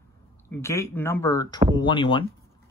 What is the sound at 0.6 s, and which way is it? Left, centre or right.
Speech, centre.